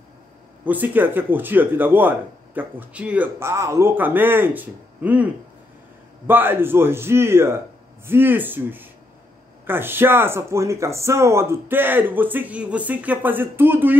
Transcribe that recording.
Você quer curtir a vida agora? Quer curtir loucamente? Bailes, orgia, vícios, cachaça, fornicação, adultério. Você quer fazer tudo